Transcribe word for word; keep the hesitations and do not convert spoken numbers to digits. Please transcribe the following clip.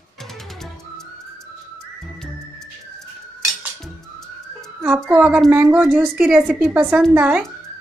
आपको अगर mango juice की रेसिपी पसंद आए।